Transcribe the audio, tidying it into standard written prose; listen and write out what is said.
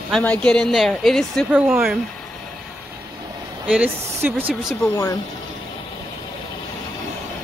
I might get in there. It is super warm. It is super, super, super warm.